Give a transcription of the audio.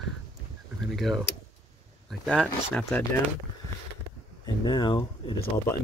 I'm going to go like that, snap that down, and now it is all buttoned.